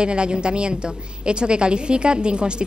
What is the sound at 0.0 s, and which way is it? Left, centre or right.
Speech, right.